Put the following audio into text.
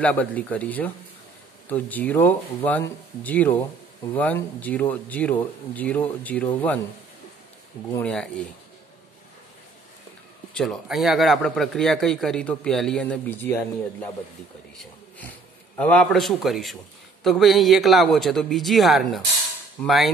બદલી કરી છે, તો 0 1 0 1 0 0 0 0 1 ગુણ્યા એ. ચલો, અહીંયા આગળ આપણે પ્રક્રિયા કઈ કરી? તો પહેલી અને બીજી હારની અદલા બદલી કરી છે. હવે આપણે શું કરીશું? તો કે ભાઈ, અહીં એક લાવવો છે, તો બીજી હારને માઇનસ.